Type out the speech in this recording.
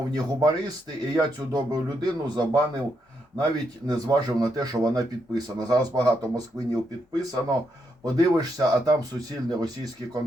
Гумористи, і я цю добру людину забанив, навіть не зважив на те, що вона підписана. Зараз багато москвинів підписано. Подивишся, а там суцільний російський.